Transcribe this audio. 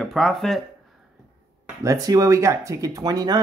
A profit. Let's see what we got. Ticket 29.